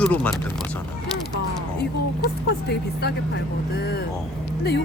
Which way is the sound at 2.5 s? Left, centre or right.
Left.